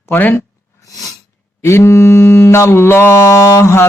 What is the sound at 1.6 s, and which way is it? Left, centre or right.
Mantra, left.